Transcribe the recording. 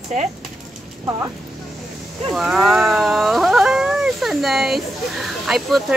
Sit. Paw. Wow, so nice. I put her.